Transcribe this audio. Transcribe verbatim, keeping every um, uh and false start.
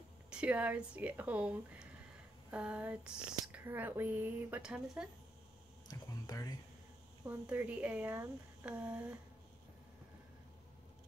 Two hours to get home. Uh, it's currently, what time is it? Like one thirty. one thirty A M Uh,